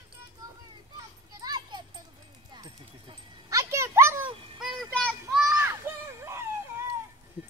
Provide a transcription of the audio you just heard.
I can't go very fast because I can't pedal very fast. I can't pedal very fast. Mom!